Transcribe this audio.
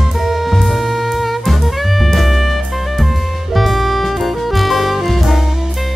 (no speech)